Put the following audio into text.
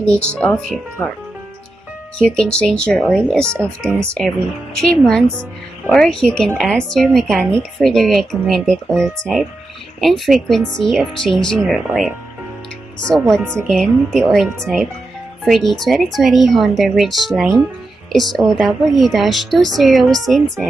Mileage of your car. You can change your oil as often as every 3 months, or you can ask your mechanic for the recommended oil type and frequency of changing your oil. So once again, the oil type for the 2020 Honda Ridgeline is 0W-20 Synthetic.